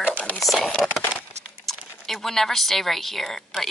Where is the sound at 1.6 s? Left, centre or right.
Centre.